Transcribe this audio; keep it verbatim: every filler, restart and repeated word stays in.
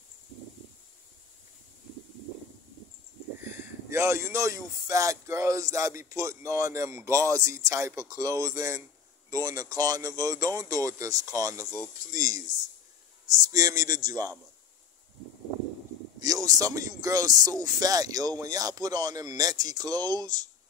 Yo, you know you fat girls that be putting on them gauzy type of clothing during the carnival. Don't do it this carnival, please. Spare me the drama. Yo, some of you girls so fat, yo, when y'all put on them netty clothes,